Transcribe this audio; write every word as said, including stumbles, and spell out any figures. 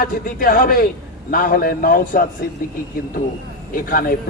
দিতে হবে, না হলে নওশাদ সিদ্দিকী কিন্তু এখানে।